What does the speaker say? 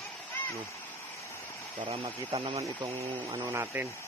No? Para makita naman itong ano natin.